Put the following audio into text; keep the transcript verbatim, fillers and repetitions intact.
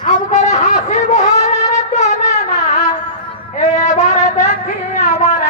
আমাদের হাসি ভয়ের চলে না, এবার দেখি আমার।